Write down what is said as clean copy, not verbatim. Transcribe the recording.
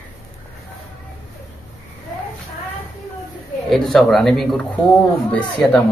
এইটো চাওক, ৰাণী পিংকত খুব বেছি এটা।